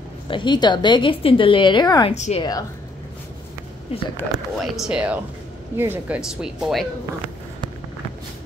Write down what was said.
But he's the biggest in the litter, aren't you? He's a good boy, too. You're a good, sweet boy.